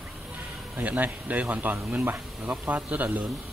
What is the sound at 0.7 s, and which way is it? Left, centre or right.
Speech, right.